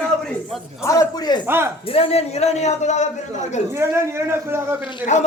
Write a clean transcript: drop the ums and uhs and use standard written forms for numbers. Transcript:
ஆளக்கூடிய இரணியன் இரணியாகதாக பிறந்தார்கள். இரணியன் இரணியக்குள்ளாக பிறந்தீர்கள்.